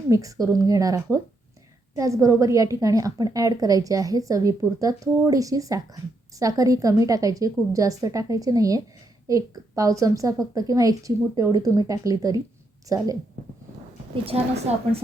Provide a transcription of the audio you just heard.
Mix करून घेणार आहोत. त्याचबरोबर या ठिकाणी आपण ॲड करायची आहे चवीपुरता थोडीशी साखर. साखर ही कमी टाकायची, खूप जास्त टाकायची नाही आहे. एक पाव चमचा फक्त किंवा एक चिमूट तेवढी तुम्ही टाकली तरी चालेल. ते छान असं आपण.